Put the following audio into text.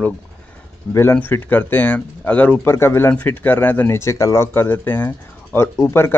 लोग बेलन फिट करते हैं। अगर ऊपर का बेलन फिट कर रहे हैं तो नीचे का लॉक कर देते हैं और ऊपर का।